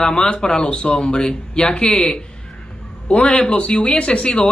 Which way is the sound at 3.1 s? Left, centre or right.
Centre.